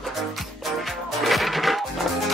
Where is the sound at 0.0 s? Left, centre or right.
Centre.